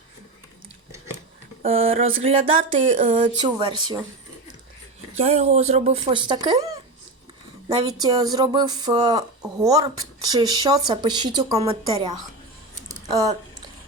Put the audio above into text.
Розглядати цю версію. Я його зробив ось таким. Навіть зробив горб чи що це, пишіть у коментарях.